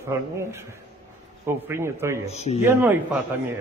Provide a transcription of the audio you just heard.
Ufrinj to e. Și E nu-i fata mea.